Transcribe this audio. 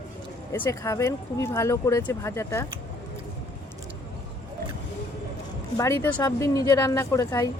এসে খাবেন, খুবই ভালো করেছে ভাজাটা। বাড়িতে সব দিন নিজে রান্না করে খাই।